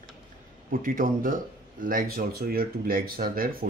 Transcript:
Put it on the legs also. Here two legs are there.